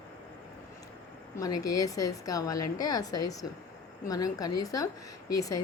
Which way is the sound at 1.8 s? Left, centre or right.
Centre.